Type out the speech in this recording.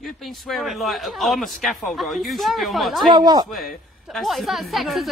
You've been swearing like I'm a scaffolder. You should be on my team and swear. What is that sexism?